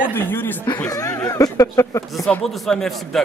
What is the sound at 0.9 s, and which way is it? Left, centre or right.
Speech, left.